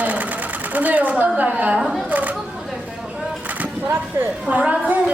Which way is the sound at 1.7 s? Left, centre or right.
Centre.